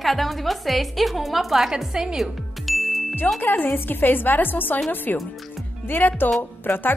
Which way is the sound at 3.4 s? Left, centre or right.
Left.